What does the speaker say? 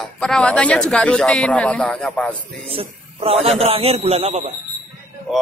Perawatannya juga rutin. Perawatannya pasti. Perawatan terakhir bulan apa, Pak?